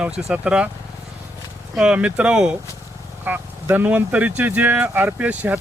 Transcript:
917. मित्र, धन्वंतरीचे जे RPS.